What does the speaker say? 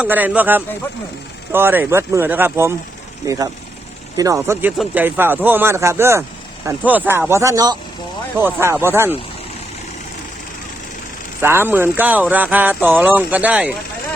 ก็ได้บ่ครับ ได้เบิดมือ ต่อได้เบิดมือนะครับ ผมนี่ครับ พี่น้องสนจิตสนใจฝ่าวโทรมานะครับเด้อท่านโทรสาบ่ท่านเนาะโทรสาบ่ท่าน39,000ราคาต่อรองกันได้